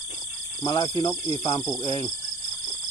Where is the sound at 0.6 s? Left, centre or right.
Left.